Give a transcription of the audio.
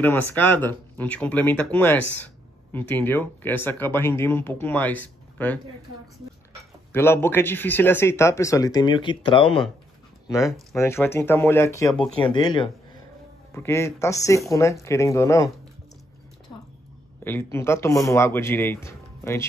Gramas cada, a gente complementa com essa, entendeu? Que essa acaba rendendo um pouco mais, né? Pela boca é difícil ele aceitar, pessoal. Ele tem meio que trauma, né? Mas a gente vai tentar molhar aqui a boquinha dele, ó. Porque tá seco, né? Querendo ou não. Tá. Ele não tá tomando água direito. A gente